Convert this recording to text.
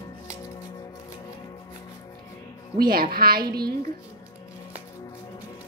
We have hiding.